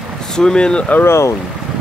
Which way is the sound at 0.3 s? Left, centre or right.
Centre.